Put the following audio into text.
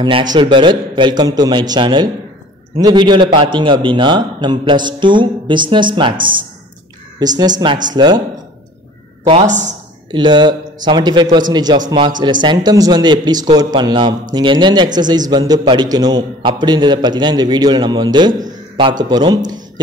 I'm Natural Bharath, welcome to my channel. இந்த வீடியோவில் பார்த்தீங்க அப்படின்னா நம்ம +2 பிஸ்னஸ் மேக்ஸில் பாஸ் இல்லை 75% ஆஃப் மார்க்ஸ் இல்லை சென்டம்ஸ் வந்து எப்படி ஸ்கோர் பண்ணலாம், நீங்கள் எந்தெந்த எக்ஸசைஸ் வந்து படிக்கணும் அப்படின்றத பற்றி தான் இந்த வீடியோவில் நம்ம வந்து பார்க்க போகிறோம்.